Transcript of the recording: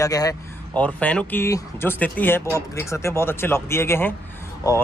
गया है। और फैनों की जो स्थिति है वो आप देख सकते हैं, बहुत अच्छे लॉक दिए गए हैं। और।